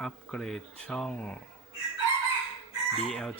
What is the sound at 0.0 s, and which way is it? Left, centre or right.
Speech, centre.